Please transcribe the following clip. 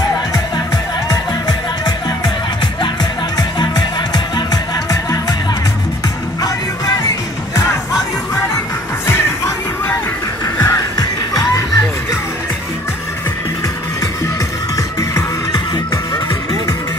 Are you ready? Are you ready? Are you ready? Let's go!